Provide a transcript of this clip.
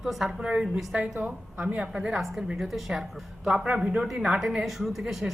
সার্কুলারের বিস্তারিত আমি আপনাদের আজকের ভিডিওতে শেয়ার করব। তো আপনারা ভিডিওটি না টেনে শুরু থেকে শেষ।